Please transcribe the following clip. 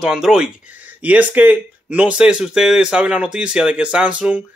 Android. Y es que no sé si ustedes saben la noticia de que Samsung